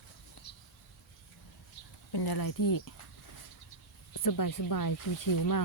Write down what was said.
เป็นอะไรที่ สบายๆชิวๆมาก